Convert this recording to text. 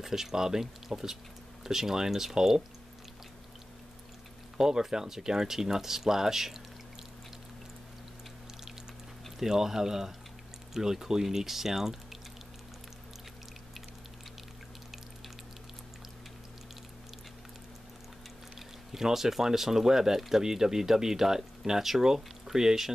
Fish bobbing off his fishing line and his pole. All of our fountains are guaranteed not to splash. They all have a really cool, unique sound. You can also find us on the web at www.naturalcreations.